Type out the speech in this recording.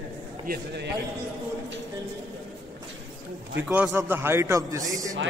Yes. Because of the height of this.